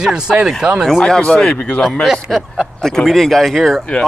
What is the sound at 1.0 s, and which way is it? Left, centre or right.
Speech, centre.